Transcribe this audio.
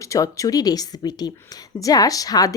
চচ্চড়ি রেসিপিটি, যা স্বাদে।